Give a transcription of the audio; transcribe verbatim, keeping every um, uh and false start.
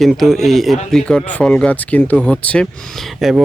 কিন্তু এই এপ্রিকট ফল গাছ কিন্তু হচ্ছে এবং।